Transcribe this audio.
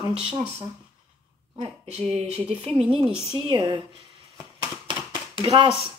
Grande chance. Hein. Ouais, j'ai des féminines ici, grâce.